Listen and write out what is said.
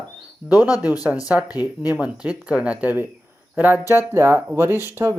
2 दिवसांसाठी निमंत्रित करण्यात यावे. राज्यातल्या वरिष्ठ.